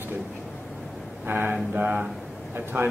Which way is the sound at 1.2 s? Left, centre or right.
Right.